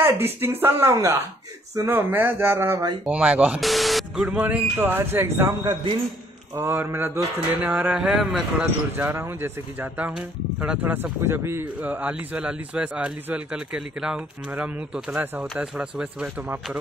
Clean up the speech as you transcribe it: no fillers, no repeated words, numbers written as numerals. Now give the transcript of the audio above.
Distinction लाऊंगा। सुनो, मैं जा रहा भाई। Oh my God. Good morning. तो आज है एग्जाम का दिन और मेरा दोस्त लेने आ रहा है। मैं थोड़ा दूर जा रहा हूँ, जैसे कि जाता हूँ थोड़ा थोड़ा सब कुछ अभी आलिस वेल आलिस वेल आलिस वेल करके लिख रहा हूँ। मेरा मुंह तोतला ऐसा होता है थोड़ा सुबह सुबह, तो माफ़ करो।